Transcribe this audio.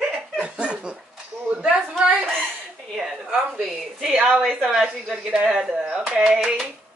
Well, that's right. Yes. I'm dead. She always talking about she's gonna get her hair done, okay?